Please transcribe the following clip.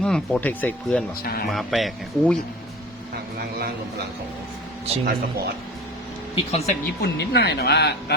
Protect เสกเพื่อนว่ะ ใช่ มาแปลกไงอุ้ย ร่างรวมพลังของ จริง ไทยสปอร์ต อีกคอนเซ็ปต์ญี่ปุ่นนิดหน่อยแต่ว่าก็